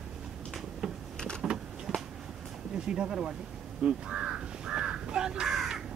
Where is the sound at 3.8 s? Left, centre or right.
Centre.